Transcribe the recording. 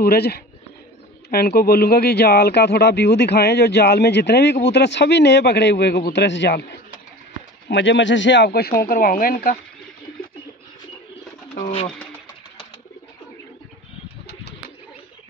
सूरज, मैं इनको बोलूँगा कि जाल का थोड़ा व्यू दिखाएं। जो जाल में जितने भी कबूतर हैं सभी नए पकड़े हुए कबूतर हैं इस जाल में। मज़े मज़े से आपको शौक करवाऊँगा इनका। तो।